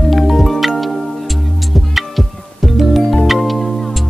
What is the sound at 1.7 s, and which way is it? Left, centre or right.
Music, centre.